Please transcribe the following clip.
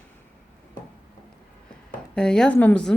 Yazmamızın